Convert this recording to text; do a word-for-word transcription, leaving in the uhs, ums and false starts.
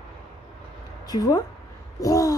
Tu vois?